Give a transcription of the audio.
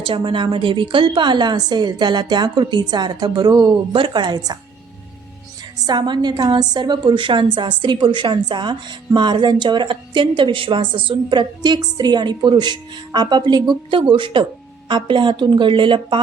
मनामध्ये विकल्प आला असेल त्याला त्या कृतीचा अर्थ बरोबर कळायचा. सामान्यतः सर्व पुरुषांचा, स्त्री पुरुषांचा महाराजांच्यावर अत्यंत विश्वास असून प्रत्येक स्त्री आणि पुरुष आपापली गुप्त गोष्ट, आपल्या हातून घडलेलं.